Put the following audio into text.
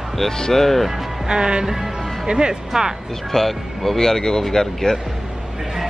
Yes, sir. And it is packed. It's packed, but we gotta get what we gotta get.